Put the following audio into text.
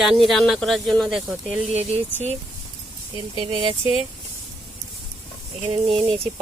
চাটনি রান্না করার জন্য দেখো তেল দিয়ে দিয়েছি, তেল তেবে গেছে। এখানে নিয়ে নিয়েছি।